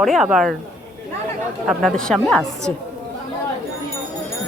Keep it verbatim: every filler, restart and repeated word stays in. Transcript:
পরে আবার আপনাদের সামনে আসছে।